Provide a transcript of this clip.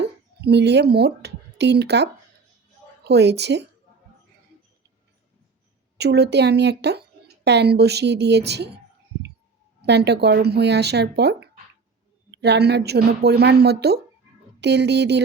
মিলিয়ে মোট 3 কাপ হয়েছে। চুলোতে আমি একটা প্যান বসিয়ে দিয়েছি। প্যানটা গরম হয়ে আসার পর রান্নার জন্য পরিমাণ মতো তেল দিয়ে দিলাম।